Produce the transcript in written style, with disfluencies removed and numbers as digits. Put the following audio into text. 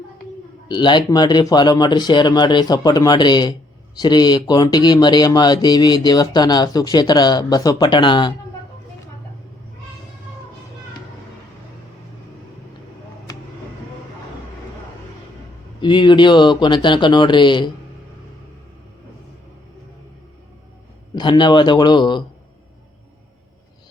Like ಮಾಡಿರಿ, follow ಮಾಡಿರಿ, share ಮಾಡಿರಿ, ಸಪೋರ್ಟ್ ಮಾಡಿರಿ. ಶ್ರೀ ಕೌಂಟಗಿ ಮರಿಯಮ್ಮ ದೇವಿ ದೇವಸ್ಥಾನ, ಸುಕ್ಷೇತ್ರ ಬಸವಪಟ್ಟಣ. ಈ ವಿಡಿಯೋ ಕೊನೆ ತನಕ ನೋಡ್ರಿ. ಧನ್ಯವಾದಗಳು.